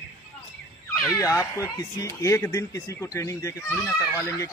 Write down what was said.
भाई आप किसी एक दिन किसी को ट्रेनिंग दे के थोड़ी ना करवा लेंगे।